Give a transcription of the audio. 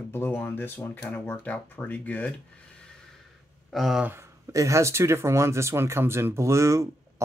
The blue on this one kind of worked out pretty good. It has two different ones. This one comes in blue.